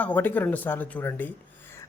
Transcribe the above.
ఒకటికి రెండు సార్లు చూడండి.